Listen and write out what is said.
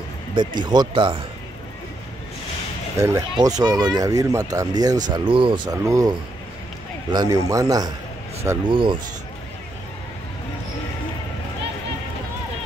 Betty J, el esposo de doña Vilma también, saludos, saludos. La Niumana, saludos.